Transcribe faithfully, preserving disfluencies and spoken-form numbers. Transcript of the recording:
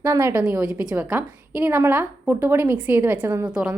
നന്നായിട്ടൊന്ന് യോജിപ്പിച്ച് വെക്കാം. ഇനി നമ്മൾ ആ പുട്ടുപൊടി മിക്സ് ചെയ്ത് വെച്ചതൊന്ന് തുറന്ന്.